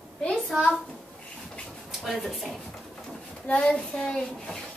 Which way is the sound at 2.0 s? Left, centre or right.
Centre.